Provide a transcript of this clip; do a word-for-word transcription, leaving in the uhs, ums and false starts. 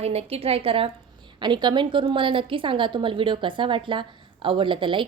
नक्की ट्राय करा आणि कमेंट करून मला नक्की सांगा तुम्हाला व्हिडिओ कसा वाटला. आवडला तर लाईक.